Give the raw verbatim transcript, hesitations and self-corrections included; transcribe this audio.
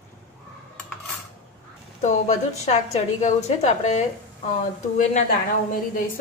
તો બધું જ શાક ચડી ગયું છે, તો આપણે તુવેરના દાણા ઉમેરી દઈશું.